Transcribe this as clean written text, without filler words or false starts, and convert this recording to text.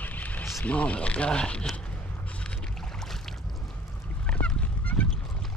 Small little guy.